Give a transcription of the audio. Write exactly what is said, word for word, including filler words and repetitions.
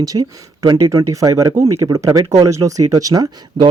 నుంచి twenty twenty five వరకు మీకు ఇప్పుడు ప్రైవేట్ కాలేజ్లో సీట్ వచ్చిన.